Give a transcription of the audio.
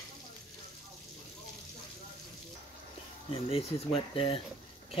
And this is what the